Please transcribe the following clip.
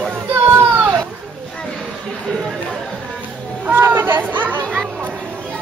Schau mal, da ist AA.